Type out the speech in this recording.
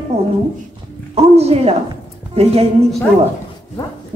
Pour nous, Angela de Yannick Noah.